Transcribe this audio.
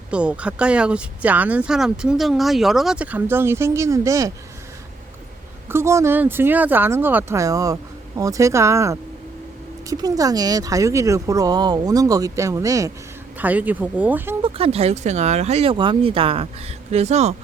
또 가까이 하고 싶지 않은 사람 등등 여러 가지 감정이 생기는데 그거는 중요하지 않은 것 같아요. 제가 키핑장에 다육이를 보러 오는 거기 때문에 다육이 보고 행복한 다육생활 하려고 합니다. 그래서.